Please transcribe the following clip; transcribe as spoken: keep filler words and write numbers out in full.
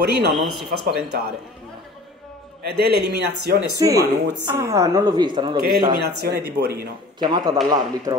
Borino non si fa spaventare. Ed è l'eliminazione su Sì. Manuzzi. Ah, non l'ho vista, non l'ho Che vista. Eliminazione di Borino. Chiamata dall'arbitro.